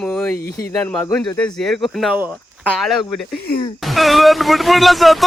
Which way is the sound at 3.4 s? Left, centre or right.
Left.